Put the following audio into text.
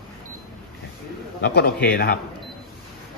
แล้วกดโอเคนะครับ